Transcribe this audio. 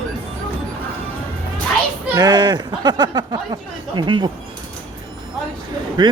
나이스! 네. 뭐.